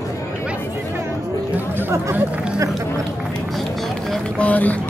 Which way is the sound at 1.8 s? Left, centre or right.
Right.